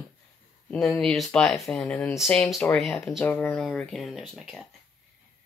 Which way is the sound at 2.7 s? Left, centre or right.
Centre.